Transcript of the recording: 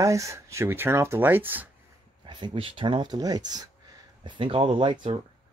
Guys, should we turn off the lights? I think we should turn off the lights. I think all the lights are